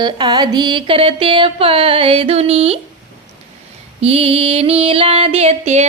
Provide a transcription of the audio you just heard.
आधी करते पाय धुनी, इनीला देते.